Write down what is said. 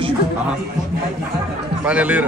Aha. Manje lire.